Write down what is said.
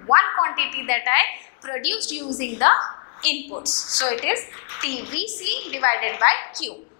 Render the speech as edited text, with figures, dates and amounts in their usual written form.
One quantity that I produced using the inputs. So it is TVC divided by Q.